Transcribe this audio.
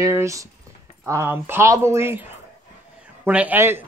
Years. Probably when I edit.